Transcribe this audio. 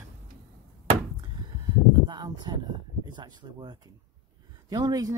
That antenna is actually working. The only reason